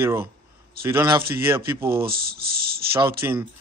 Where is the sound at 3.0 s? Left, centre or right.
Centre.